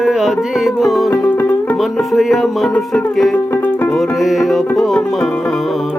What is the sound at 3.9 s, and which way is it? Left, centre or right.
Music, centre.